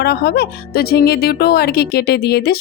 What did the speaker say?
হবে, তো ঝিঙে দুটোও আর কি কেটে দিয়ে দে।